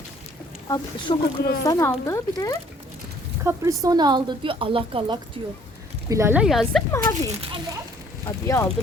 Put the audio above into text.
Abi, Şoko krosan aldı, bir de Kaprison aldı diyor. Allah Allah diyor. Bilal'e yazdık mı abi? Evet. Abiye aldı.